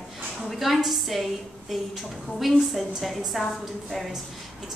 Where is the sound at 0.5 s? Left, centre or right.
Centre.